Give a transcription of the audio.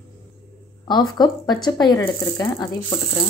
1/2 cup பச்சை பயிறு எடுத்திருக்கேன், அதையும் போட்டுக்கிறேன்.